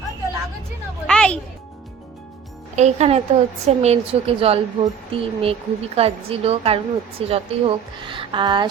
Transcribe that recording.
এই এইখানে তো হচ্ছে মেয়ের চোখে জল ভর্তি, মেয়ে খুবই কাঁদছিল, কারণ হচ্ছে যতই হোক।